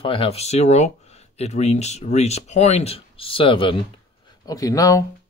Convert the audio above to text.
If I have 0, it reads 0.7. Okay, now